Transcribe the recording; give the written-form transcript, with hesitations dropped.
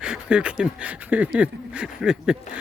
รีบกินรีบกินรีบกิน